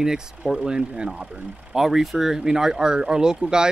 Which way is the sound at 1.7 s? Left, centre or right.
Centre.